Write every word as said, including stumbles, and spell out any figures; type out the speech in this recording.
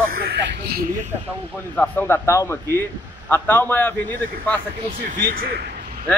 Como é que tá ficando bonita essa urbanização da Talma aqui. A Talma é a avenida que passa aqui no Civite, né?